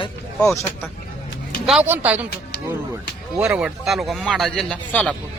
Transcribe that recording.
पाहू शकता. गाव कोणतं आहे तुमचं? वरवड, तालुका माढा, जिल्हा सोलापूर.